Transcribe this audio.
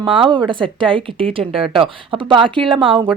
മാവ് ഇവിടെ സെറ്റായി കിട്ടിയിട്ടുണ്ട് കേട്ടോ. അപ്പോൾ ബാക്കിയുള്ള മാവും കൂടെ